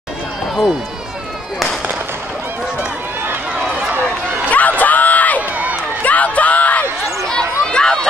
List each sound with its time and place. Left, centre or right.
3.5 s run: centre
4.5 s crowd: left
6.0 s a sound: left
7.2 s run: centre